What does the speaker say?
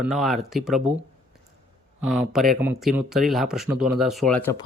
नाव आरती प्रभू. पर्याय क्रमांक 3 उत्तर येईल. हा प्रश्न 2016च्या.